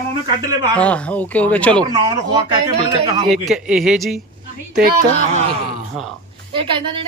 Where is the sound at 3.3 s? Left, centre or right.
Centre.